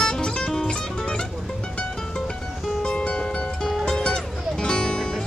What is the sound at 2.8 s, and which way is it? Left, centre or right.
Music, left.